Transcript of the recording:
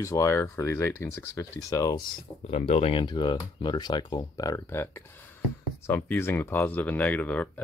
Wire for these 18650 cells that I'm building into a motorcycle battery pack. So I'm fusing the positive and negative.